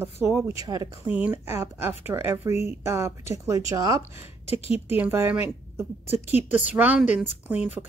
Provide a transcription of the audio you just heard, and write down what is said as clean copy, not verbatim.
The floor, we try to clean up after every particular job to keep the environment, to keep the surroundings clean for.